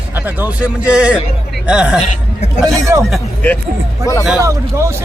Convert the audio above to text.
आता गौसे म्हणजे.